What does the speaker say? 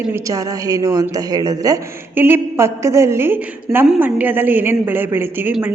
ವಿಚಾರ ಏನು ಅಂತ ಹೇಳಿದ್ರೆ, ಇಲ್ಲಿ ಪಕ್ಕದಲ್ಲಿ ನಮ್ಮ ಮಂಡ್ಯದಲ್ಲಿ ಏನೇನು ಬೆಳೆ ಬೆಳಿತೀವಿ.